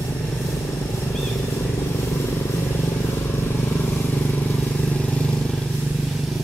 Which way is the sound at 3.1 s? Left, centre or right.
Left.